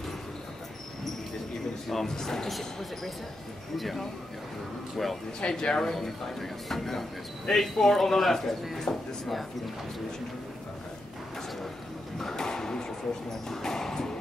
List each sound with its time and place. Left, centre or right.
1.9 s speech: centre
5.5 s speech: left
5.8 s speech: centre
12.2 s a sound: centre